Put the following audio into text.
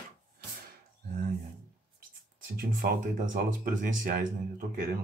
Ai, ai. Sentindo falta aí das aulas presenciais, né? Eu tô querendo.